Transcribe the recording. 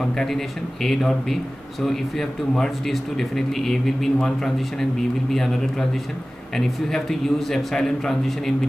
Concatenation A dot B. So if you have to merge these two, definitely A will be in one transition and B will be another transition. And if you have to use epsilon transition in